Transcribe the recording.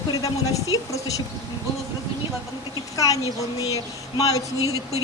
Передамо на всіх, просто щоб було зрозуміло, вони такі ткані, вони мають свою відповідність.